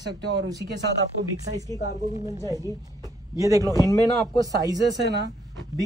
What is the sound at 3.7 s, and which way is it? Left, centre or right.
Speech, centre.